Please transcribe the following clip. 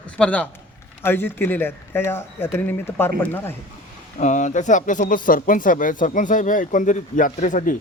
स्पर्धा आयोजित केलेल्या आहेत, त्या या यात्रेनिमित्त पार पडणार आहे. तसं आपल्यासोबत सरपंच साहेब आहेत. सरपंच साहेब, या एकंदरीत यात्रेसाठी.